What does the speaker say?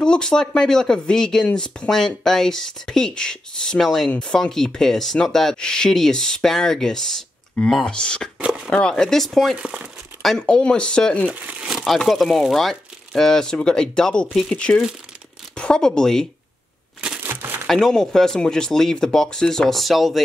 It looks like maybe like a vegan's plant-based peach smelling funky piss, not that shitty asparagus. Musk. All right, at this point, I'm almost certain I've got them all right. So we've got a double Pikachu. Probably a normal person would just leave the boxes or sell the